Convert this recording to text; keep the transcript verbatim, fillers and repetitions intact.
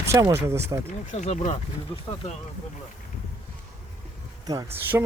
Ще можна достати. Ну, все забрати, не достати, а забрати. Так, що.